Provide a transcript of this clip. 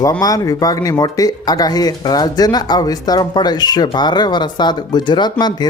હવામાન વિભાગની મોટી આગાહી, રાજ્યના આ વિસ્તારોમાં પડશે ભારે વરસાદ. ગુજરાતમાં ધીરે.